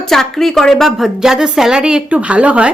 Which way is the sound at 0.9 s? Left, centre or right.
Centre.